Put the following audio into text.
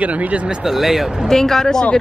At him, he just missed a layup. Dane got us a good